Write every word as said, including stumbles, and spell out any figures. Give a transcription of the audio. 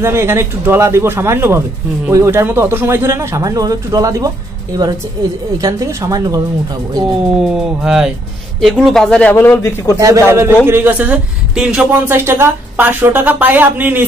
আমি এখানে একটু ডলা দিব সামান্য ভাবে, ওই ওইটার মতো অত সময় ধরে না, সামান্য ভাবে একটু ডলা দিব। এবার হচ্ছে এইখান থেকে সামান্য ভাবে উঠাবো। ও ভাই, এগুলো বাজারে অ্যাভেলেবল বিক্রি করতে অ্যাভেলেবল বিক্রি করছে তিনশো পঞ্চাশ টাকা, পাঁচশো টাকা পায়ে আপনি।